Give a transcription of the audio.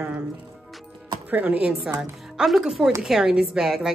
print on the inside. I'm looking forward to carrying this bag.